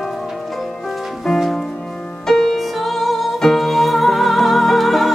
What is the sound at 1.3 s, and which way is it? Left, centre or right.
Music, centre.